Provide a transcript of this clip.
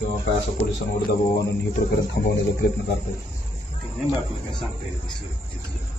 किंवा काय असं पोलिसांवर दबाव आणून हे प्रकरण थांबवण्याचा प्रयत्न करतायत? ते नाही मग आपल्याला काय सांगता येत तसं तिथलं.